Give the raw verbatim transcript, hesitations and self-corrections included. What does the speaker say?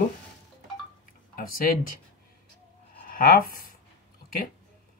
I've said half, okay.